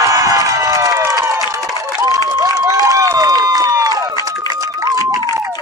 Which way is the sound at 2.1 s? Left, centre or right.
Right.